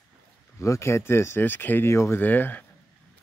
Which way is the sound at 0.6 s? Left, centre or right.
Left.